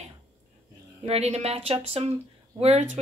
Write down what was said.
You ready to match up some words?